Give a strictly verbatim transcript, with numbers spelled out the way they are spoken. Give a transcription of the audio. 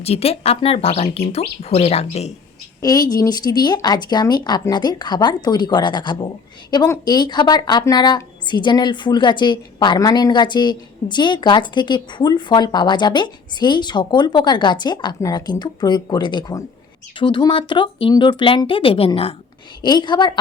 সবজিতে আপনার বাগান কিন্তু ভরে রাখবে। এই জিনিসটি দিয়ে আজকে আমি আপনাদের খাবার তৈরি করা দেখাবো এবং এই খাবার আপনারা সিজনাল ফুল গাছে, পার্মানেন্ট গাছে, যে গাছ থেকে ফুল ফল পাওয়া যাবে সেই সকল প্রকার গাছে আপনারা কিন্তু প্রয়োগ করে দেখুন। শুধুমাত্র ইনডোর প্ল্যান্টে দেবেন না এই খাবার।